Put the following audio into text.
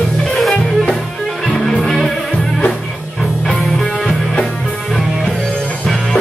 (no speech)